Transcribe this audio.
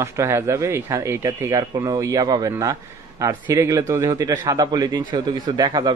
নষ্ট হয়ে যাবে। এইটা থেকে আর কোনো ইয়া পাবেন না। আর ছিঁড়ে গেলে তো যেহেতু এটা সাদা পলিথিন সেহেতু কিছু দেখা যাবে।